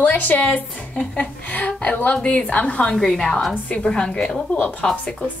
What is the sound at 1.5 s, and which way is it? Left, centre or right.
A woman's voice, left.